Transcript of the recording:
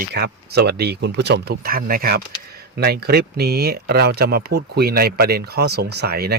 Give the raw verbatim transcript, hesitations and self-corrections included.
ครับ สวัสดีคุณผู้ชมทุกท่านนะครับ ในคลิปนี้เราจะมาพูดคุยในประเด็นข้อสงสัยนะ